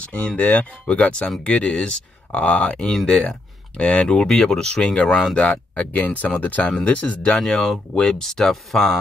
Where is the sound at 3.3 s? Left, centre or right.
Left.